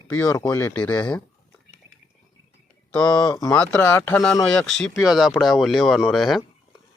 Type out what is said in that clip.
Pure quality રહે. તો માત્ર 8 આનાનો એક સીપીઓ જ આપણે આવો લેવાનો રહે.